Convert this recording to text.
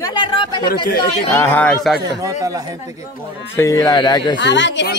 No es la ropa, es la persona. Ajá, exacto. Se nota la gente que corre. Sí, la verdad que sí.